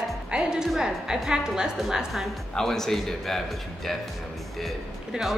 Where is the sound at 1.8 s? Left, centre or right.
Centre.